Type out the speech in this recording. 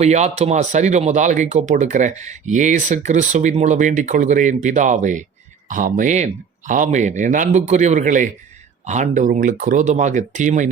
ஆத்துமா சரீரம் முதலாகை ஒப்படுக்கிறேன். இயேசு கிறிஸ்துவின் மூலம் வேண்டிக் கொள்கிறேன் பிதாவே, ஆமேன், ஆமேன். என் அன்புக்குரியவர்களே, ஆண்டவர் உங்களுக்கு விரோதமாக தீமை.